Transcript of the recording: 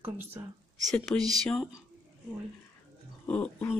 Comme ça. Cette position? Oui. Vous